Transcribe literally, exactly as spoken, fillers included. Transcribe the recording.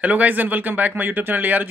Hello guys and welcome back my YouTube channel. A R.